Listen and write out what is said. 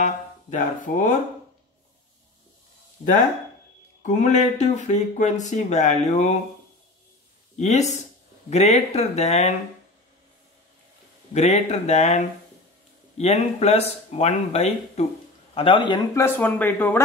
Therefore the cumulative frequency value is greater than n plus 1 by 2. அதாவது n plus 1 by 2 விட.